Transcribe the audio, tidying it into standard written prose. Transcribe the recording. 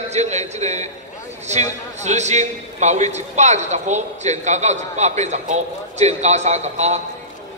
钟的这个时薪嘛，为120块增加到180块，增加30%。